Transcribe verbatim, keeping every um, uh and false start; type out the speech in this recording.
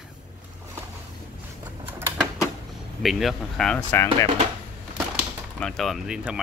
Bình nước khá là sáng đẹp này. Màng tàu ẩm zin theo máy.